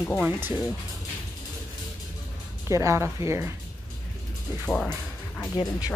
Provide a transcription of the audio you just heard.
Going to get out of here before I get in trouble.